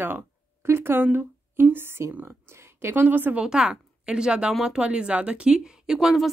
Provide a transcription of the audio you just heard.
Ó, clicando em cima. Que aí quando você voltar, ele já dá uma atualizada aqui e quando você